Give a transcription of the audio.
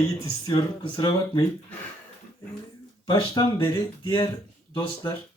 Yiğit istiyorum, kusura bakmayın. Baştan beri diğer dostlar.